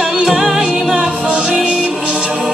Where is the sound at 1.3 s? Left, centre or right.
Right.